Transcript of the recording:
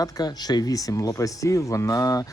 Ще й 8 лопастів, вона.